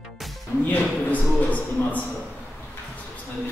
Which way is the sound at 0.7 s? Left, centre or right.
Left.